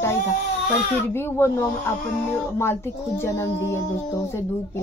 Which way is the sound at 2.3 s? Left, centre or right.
Left.